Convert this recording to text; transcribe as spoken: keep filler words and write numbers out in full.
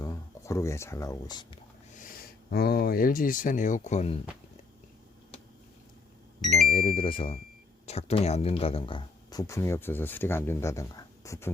고르게 잘 나오고 있습니다. 어, 엘지 이선 에어컨 뭐 예를 들어서 작동이 안 된다던가 부품이 없어서 수리가 안 된다던가 부품.